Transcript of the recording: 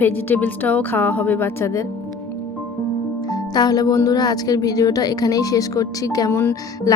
ভেজিটেবলসটাও খাওয়া হবে বাচ্চাদের। তাহলে বন্ধুরা, আজকের ভিডিওটা এখানেই শেষ করছি। কেমন?